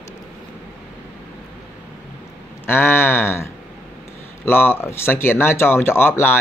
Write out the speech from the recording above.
รอสังเกตหน้าจอมันจะออฟไล